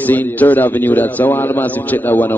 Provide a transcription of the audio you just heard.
Scene, 3rd Avenue. That's how all the massive check that one out.